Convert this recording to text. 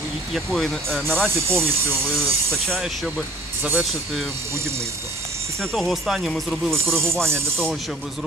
Якої наразі повністю вистачає, щоб завершити будівництво. Після того останнє ми зробили коригування для того, щоб зробити.